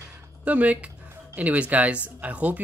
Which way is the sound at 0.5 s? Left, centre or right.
Right.